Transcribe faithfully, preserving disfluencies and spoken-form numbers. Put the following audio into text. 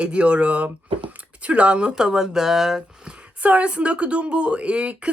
Ediyorum. Bir türlü anlatamadım. Sonrasında okuduğum bu e, Kız